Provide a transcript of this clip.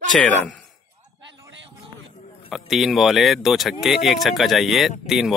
6 run और 3 बॉले, 2 छक्के, 1 छक्का चाहिए, 3 बॉल।